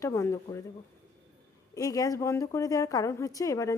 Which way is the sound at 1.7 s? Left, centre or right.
Centre.